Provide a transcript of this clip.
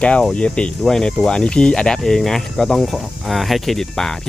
แก้วเยติด้วยในตัวอันนี้พี่ adapt เองนะ ก็ต้องให้เครดิตป่าพี่